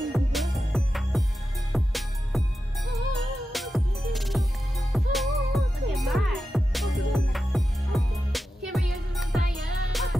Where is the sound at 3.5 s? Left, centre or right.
Centre.